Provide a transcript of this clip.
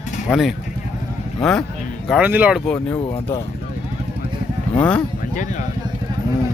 పని గాడ నిలబడిపో నువ్వు అంతా. మంచిగా.